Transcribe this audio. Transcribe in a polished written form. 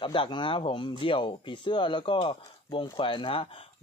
กับดักนะครับผมเดี่ยวผีเสื้อแล้วก็วงแขวนนะฮะ